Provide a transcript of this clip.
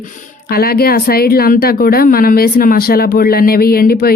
అలాగే ఆ సైడ్లు అంతా కూడా మనం వేసిన మసాలా పొడులు అనేవి ఎండిపోయి.